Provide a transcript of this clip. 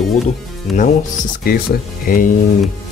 Não se esqueça em